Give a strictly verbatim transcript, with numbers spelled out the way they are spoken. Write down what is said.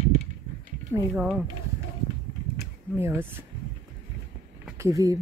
Még a, mi az? Kivi.